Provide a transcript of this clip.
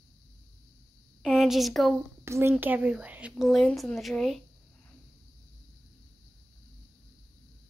And just go blink everywhere. There's balloons on the tree.